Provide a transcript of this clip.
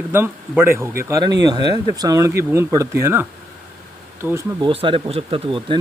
एकदम बड़े हो गए। कारण यह है, जब सावन की बूंद पड़ती है ना तो उसमें बहुत सारे पोषक तत्व होते हैं।